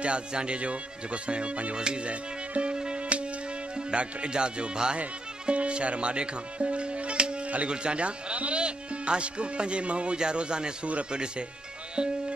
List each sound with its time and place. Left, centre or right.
0.0 s speech: right
1.8 s speech: right
2.0 s music: right
2.7 s music: right
3.7 s speech: right
7.4 s a sound: right
7.7 s a man's voice: right